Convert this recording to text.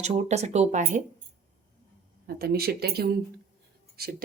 छोटासा टोप आहे. आता मी शिट्ट्या घेऊन शिट्ट्या.